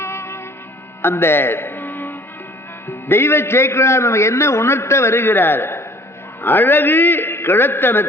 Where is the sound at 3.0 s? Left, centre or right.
Left.